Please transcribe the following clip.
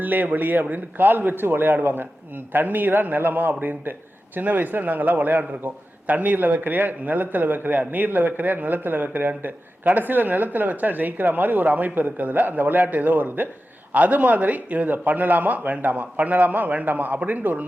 உள்ளே வெளியே அப்படின்ட்டு கால் வச்சு விளையாடுவாங்க. தண்ணீரா நிலமா அப்படின்ட்டு சின்ன வயசில் நாங்கள்லாம் விளையாண்டுருக்கோம். தண்ணீரில் வைக்கிறியா நிலத்தில் வைக்கிறியா, நீரில் வைக்கிறியா நிலத்தில் வைக்கிறியான்ட்டு. கடைசியில் நிலத்தில் வச்சா ஜெயிக்கிற மாதிரி ஒரு அமைப்பு இருக்கிறதுல அந்த விளையாட்டு ஏதோ வருது. அது மாதிரி இதை பண்ணலாமா வேண்டாமா, பண்ணலாமா வேண்டாமா அப்படின்ட்டு ஒரு.